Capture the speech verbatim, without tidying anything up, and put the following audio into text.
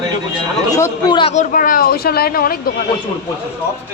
সোদপুর, আগরপাড়া, ওইসব লাইনে অনেক দোকান আছে। প্রচুর প্রচুর।